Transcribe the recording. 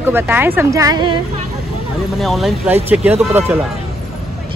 को बताएं, समझाएं। अरे मैंने online price check किया तो पता चला।